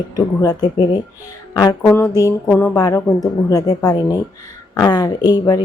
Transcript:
একটু ঘোরাতে পেরে। আর কোনো দিন কোনো বারও কিন্তু ঘোরাতে পারি নাই। আর এইবার।